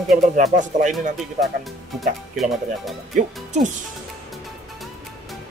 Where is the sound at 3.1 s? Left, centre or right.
Right.